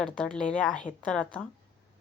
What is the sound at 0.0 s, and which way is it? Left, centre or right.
A woman's voice, centre.